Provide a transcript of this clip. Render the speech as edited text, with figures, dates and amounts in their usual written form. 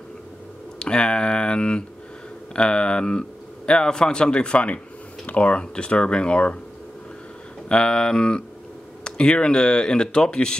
And yeah, I found something funny or disturbing, or here in the top you